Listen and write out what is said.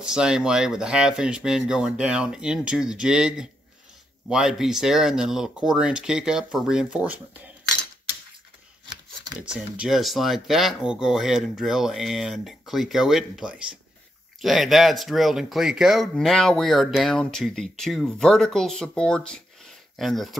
Same way with a 1/2 inch bend going down into the jig. Wide piece there, and then a little 1/4 inch kick up for reinforcement. It's in just like that. We'll go ahead and drill and cleco it in place. Okay, that's drilled and clecoed. Now we are down to the two vertical supports and the